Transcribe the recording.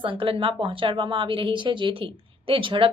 સંકલનમાં પહોંચાડવામાં આવી રહી છે, જેથી તે ઝડપ.